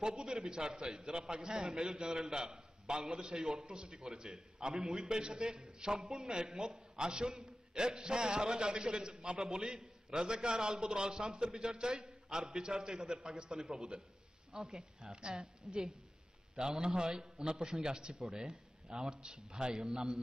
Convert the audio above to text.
প্রভুদের বিচার চাই, যারা পাকিস্তানের মেজর জেনারেলরা বাংলাদেশে এই অ্যাট্রোসিটি করেছে। আমি মুহিত ভাইয়ের সাথে সম্পূর্ণ একমত। আসুন একসাথে সারা জাতি মিলে আমরা বলি, রাজাকার আলবদর আল শামসের বিচার চাই, আর বিচার চাই তাদের পাকিস্তানি প্রভুদের। ওকে, জি। তা মনে হয় ওনার প্রসঙ্গে আসছি পরে। আমার ভাই, ওর নাম